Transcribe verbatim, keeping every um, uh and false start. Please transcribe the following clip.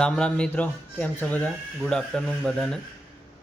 રામ રામ મિત્રો, કેમ છો બધા? ગુડ આફ્ટરનૂન બધાને.